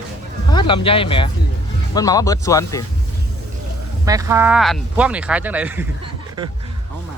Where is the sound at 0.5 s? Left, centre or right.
Centre.